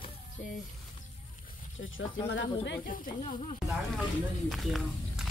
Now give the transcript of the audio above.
Chị chú chỉ mà làm một bé chứ phải nó ha.